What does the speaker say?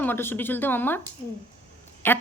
মটরশুঁটি ছুলতে মাম্মা?